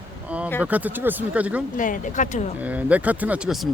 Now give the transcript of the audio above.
몇 카트 찍었습니까 지금? 네, 네 카트요. 예, 네 카트나 찍었습니다.